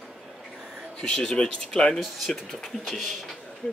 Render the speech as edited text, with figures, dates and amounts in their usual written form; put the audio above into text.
Guusje is een beetje te klein, dus die zit op de knietjes.